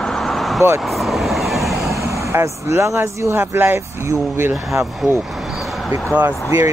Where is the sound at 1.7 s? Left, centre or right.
Right.